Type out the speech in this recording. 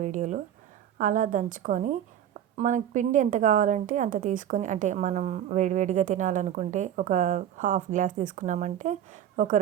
వీడియోలో. అలా దంచుకొని మనకి పిండి ఎంత కావాలంటే అంత తీసుకొని, అంటే మనం వేడివేడిగా తినాలనుకుంటే ఒక హాఫ్ గ్లాస్ తీసుకున్నామంటే ఒక